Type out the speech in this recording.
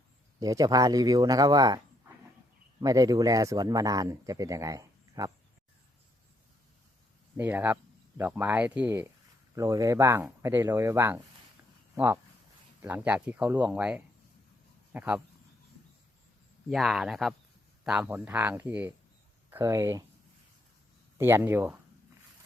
เดี๋ยวจะพารีวิวนะครับว่า ไม่ได้ดูแลสวนมานานจะเป็นยังไงครับ นี่แหละครับ ดอกไม้ที่โรยไว้บ้าง ไม่ได้โรยไว้บ้าง งอกหลังจากที่เขาร่วงไว้นะครับหญ้านะครับ ตามหนทางที่เคยเตียนอยู่